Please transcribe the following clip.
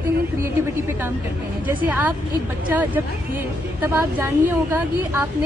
हैं, क्रिएटिविटी पे काम करते हैं। जैसे आप एक बच्चा जब थे तब आप जानिए होगा कि आपने।